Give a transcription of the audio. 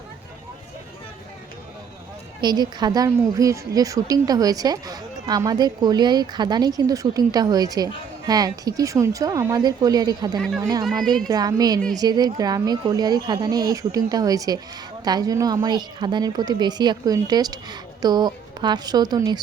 এই যে খাদান মুভির যে শুটিংটা হয়েছে, আমাদের কলিয়ারি খাদানেই কিন্তু শুটিংটা হয়েছে। হ্যাঁ, ঠিকই শুনছো, আমাদের কলিয়ারি খাদানে, মানে আমাদের গ্রামে, নিজেদের গ্রামে কলিয়ারি খাদানে এই শুটিংটা হয়েছে। তাই জন্য আমার এই খাদানের প্রতি বেশি একটু ইন্টারেস্ট। তো ফার্স্ট শো তো।